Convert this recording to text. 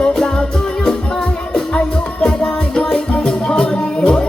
กล่าวต่อย้อนไป อายุแกได้วัยพอดี